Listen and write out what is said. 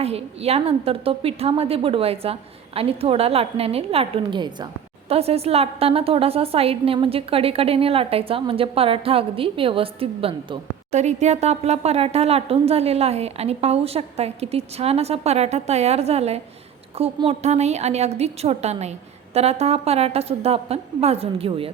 आहे. यानंतर तो पिठामध्ये बुडवायचा आणि थोडा लाटण्याने लाटून घ्यायचा. तसेच लाटताना थोडासा साईडने म्हणजे कडेकडेने लाटायचा, म्हणजे पराठा अगदी व्यवस्थित बनतो. तर इथे आता आपला पराठा लाटून झालेला आहे आणि पाहू शकताय किती छान असा पराठा तयार झाला आहे. खूप मोठा नाही आणि अगदीच छोटा नाही. तर आता हा पराठासुद्धा आपण भाजून घेऊयात.